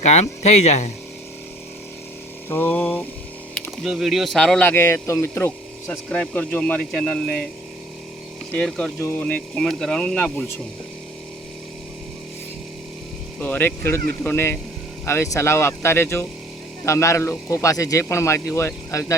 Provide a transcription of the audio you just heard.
કામ થઈ જાય. તો જો વિડીયો સારો લાગે તો મિત્રો, સબસ્ક્રાઈબ કરજો અમારી ચેનલને, શેર કરજો અને કોમેન્ટ કરવાનું ના ભૂલશો. તો હરેક ખેડૂત મિત્રોને આવી સલાહો આપતા રહેજો. તમારા લોકો પાસે જે પણ માહિતી હોય આવી રીતના.